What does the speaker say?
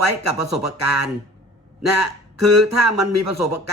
ว้กับประสบการณ์ นะคือถ้ามันมีประสบ